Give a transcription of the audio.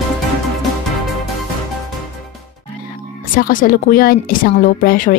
Sa kasalukuyan, isang low pressure